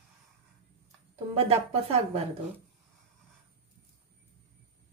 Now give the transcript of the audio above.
ತುಂಬ ದಪ್ಪ ಸಹ ಆಗಬಾರ್ದು.